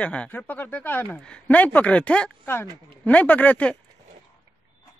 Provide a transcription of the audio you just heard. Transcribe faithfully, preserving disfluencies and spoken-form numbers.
हैं। फिर पकड़ते का है ना? नहीं पकड़े थे, का है नहीं पकड़े? नहीं पकड़े थे।